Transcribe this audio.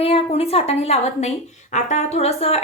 या कोणीच हाताने लावत नाही. आता थोडंसं.